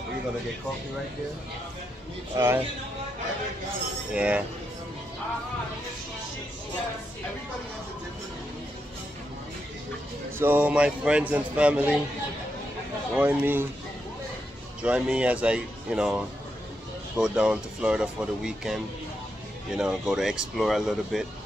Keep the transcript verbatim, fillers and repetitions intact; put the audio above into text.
Are you gonna get coffee right there? Uh, yeah. So my friends and family, join me, join me as I, you know, go down to Florida for the weekend. You know, go to explore a little bit.